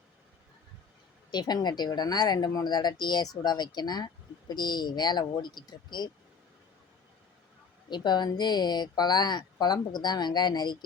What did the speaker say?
Tiffin கட்டி விடணும். 2-3 தடவை டீயை சூடாக வைக்கணும். இப்படி வேலை ஓடிக்கிட்டு இருக்கு. இப்போ வந்து குழம்புக்கு தான் வெங்காயம் நறுக்கி.